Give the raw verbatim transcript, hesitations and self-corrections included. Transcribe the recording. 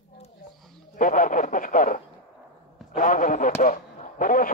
एक बार फिर पुष्कर ग्राउंड पर बढ़िया।